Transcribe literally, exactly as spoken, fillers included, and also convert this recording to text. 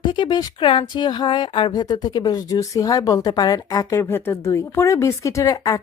থেকে বেশ ক্রাঞ্চি হয় আর ভেতর থেকে বেশ জুসি হয়, বলতে পারেন একের ভেতর দুই। উপরে বিস্কিটের এক।